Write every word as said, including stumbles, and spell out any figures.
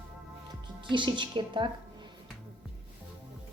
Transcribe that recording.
Такі кішечки, так.